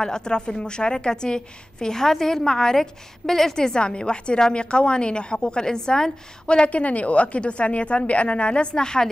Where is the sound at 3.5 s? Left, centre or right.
Left.